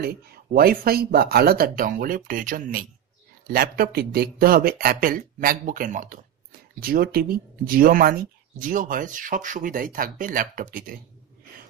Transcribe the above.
Wifi বা আলাদা ডঙ্গলের প্রয়োজন নেই। ল্যাপটপটি দেখতে হবে অ্যাপেল ম্যাকবুকের মতো। Jio TV, Jio money, Jio voice সব সুবিধাই থাকবে ল্যাপটপটিতে।